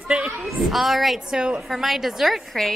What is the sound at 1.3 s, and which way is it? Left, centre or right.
Speech, centre.